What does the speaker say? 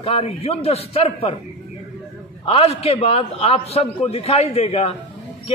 युद्ध स्तर पर आज के बाद आप सबको दिखाई देगा।